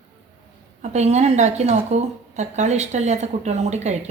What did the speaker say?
അപ്പോൾ ഇങ്ങനെ ഉണ്ടാക്കി നോക്കൂ. തക്കാളി ഇഷ്ടമില്ലാത്ത കുട്ടികളും കൂടി കഴിക്കും.